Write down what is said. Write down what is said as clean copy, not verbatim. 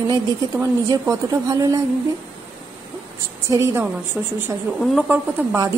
আয়নায় দেখে তোমার নিজের কতটা ভালো লাগবে। ছেড়েই দাও না শ্বশুর শাশুড়ি, অন্য কারোর কথা বাদই।